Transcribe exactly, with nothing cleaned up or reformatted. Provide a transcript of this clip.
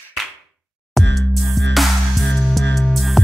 (no speech)